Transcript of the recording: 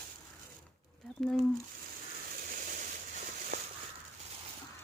แป๊บนึง